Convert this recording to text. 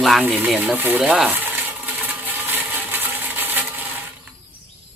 ล่างเนียนๆนะปูเด้อ